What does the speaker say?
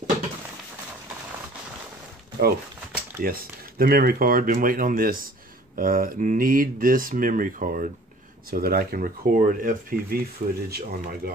Oh, yes, the memory card. Been waiting on this. Need this memory card so that I can record FPV footage on my